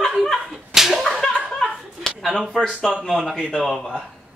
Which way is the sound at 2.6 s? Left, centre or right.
Centre.